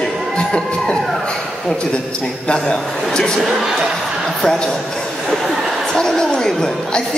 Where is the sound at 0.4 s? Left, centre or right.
Centre.